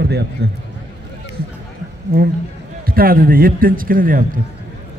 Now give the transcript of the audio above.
Deyapti. Bitadi 7-kuni deyapti.